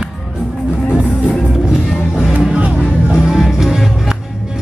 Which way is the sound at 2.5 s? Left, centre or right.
Right.